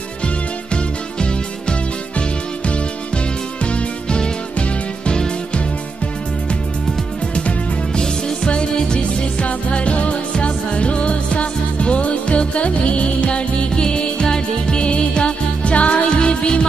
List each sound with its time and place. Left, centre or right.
1.2 s music: left
4.6 s music: left
7.9 s music: left
9.0 s music: left
13.7 s music: left
14.9 s music: left
16.1 s music: left